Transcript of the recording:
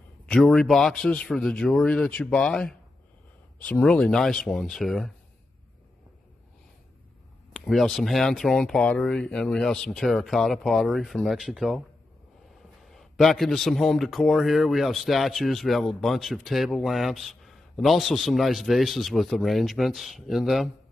Jewelry boxes for the jewelry that you buy. Some really nice ones here. We have some hand-thrown pottery, and we have some terracotta pottery from Mexico. Back into some home decor here. We have statues, we have a bunch of table lamps, and also some nice vases with arrangements in them.